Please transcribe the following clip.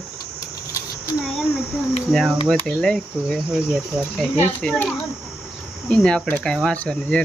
જ્યાં બધે લખ્યું હોય વિગતવાર કઈ હશે, એને આપણે કાંઈ વાંચવાની જરૂર.